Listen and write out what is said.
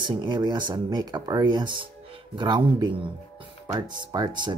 Areas and make-up areas, grounding, part 7.